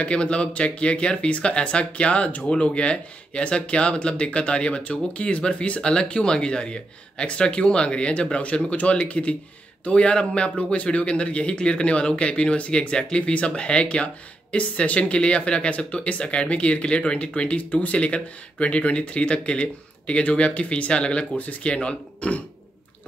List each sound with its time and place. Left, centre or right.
0.0 s speech: left